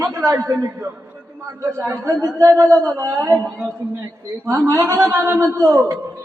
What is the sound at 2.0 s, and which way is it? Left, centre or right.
Speech, right.